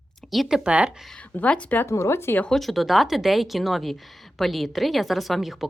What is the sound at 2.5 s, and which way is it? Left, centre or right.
A woman's voice, centre.